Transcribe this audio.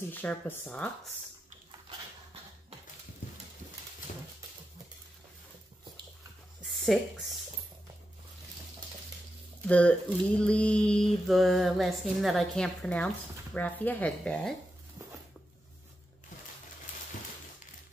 Sherpa socks. 6. The Lily, the last name that I can't pronounce, raffia headband.